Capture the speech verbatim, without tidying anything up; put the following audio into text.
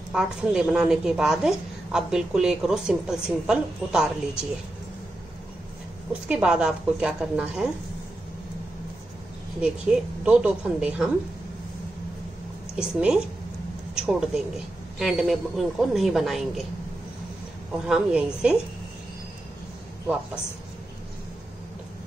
आठ फंदे बनाने के बाद आप बिल्कुल एक रो सिंपल सिंपल उतार लीजिए। उसके बाद आपको क्या करना है, देखिए दो दो फंदे हम इसमें छोड़ देंगे, एंड में उनको नहीं बनाएंगे, और हम यहीं से वापस।